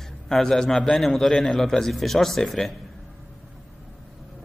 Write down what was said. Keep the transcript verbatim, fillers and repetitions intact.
عرض از مبدأ نمودار انحلال پذیر فشار صفره.